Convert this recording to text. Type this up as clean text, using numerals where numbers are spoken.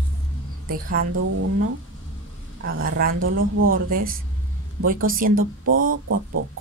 Dejando uno, agarrando los bordes, voy cosiendo poco a poco.